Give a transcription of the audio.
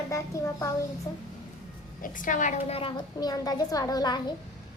अर्धा किंवा पाव इंच एक्स्ट्रा वाढवणार आहोत. मी अंदाजेच वाढवला आहे.